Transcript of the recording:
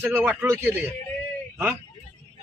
सगळं वाटोळं केलंय. हा.